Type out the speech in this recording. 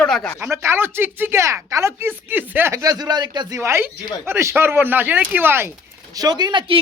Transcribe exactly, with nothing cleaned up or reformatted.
টাকা। আমরা কালো চিকচিকা, কালো কিস কিস একটা জোড়া দেখতেছি ভাই। জি ভাই। আরে সর্বনাশ, এটা কি ভাই, শৌখিন না কিং?